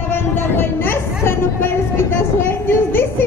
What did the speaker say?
Banda buenaza, no puedes quitar sueños, dice.